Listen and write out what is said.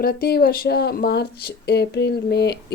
ಪ್ರತಿ ವರ್ಷ March, April, May.